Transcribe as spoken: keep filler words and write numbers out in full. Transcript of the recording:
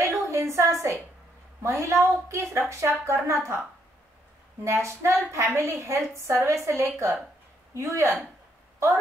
घरेलू हिंसा से महिलाओं की रक्षा करना था। National family health survey से लेकर यूएन और।